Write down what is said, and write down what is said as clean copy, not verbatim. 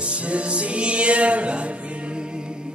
This is the air I breathe.